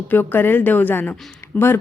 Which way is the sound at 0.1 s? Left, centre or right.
Left.